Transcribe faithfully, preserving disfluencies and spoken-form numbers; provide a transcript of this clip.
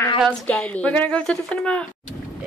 House. We're gonna go to the cinema.